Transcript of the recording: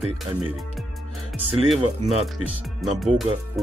Америки. Слева надпись «На Бога.